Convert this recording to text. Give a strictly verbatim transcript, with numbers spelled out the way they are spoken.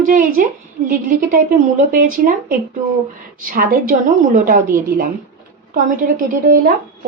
যে এই যে লিকলিকে টাইপের মূলো পেয়েছিলাম, একটু স্বাদের জন্য মূলোটাও দিয়ে দিলাম। টমেটোটা কেটে রইলাম।